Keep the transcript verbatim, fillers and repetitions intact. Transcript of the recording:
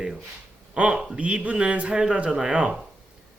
어, live는 살다잖아요.